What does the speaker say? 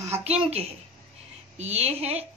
हकीम के है। ये है।